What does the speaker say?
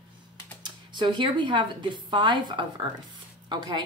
So here we have the Five of Earth, okay?